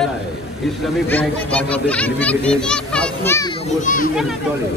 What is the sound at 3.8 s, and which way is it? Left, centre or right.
Speech, left.